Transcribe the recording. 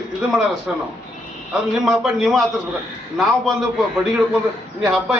ಇದು ಮಾಡೋರು ಅಷ್ಟೇ ನಾವು. ಅದು ನಿಮ್ಮ ಹಬ್ಬ ನೀವು ಆಚರಿಸ್ಬೇಕು. ನಾವು ಬಂದು ಬಡಿ ಹಿಡ್ಕೊಂಡು ನೀ ಹಬ್ಬ.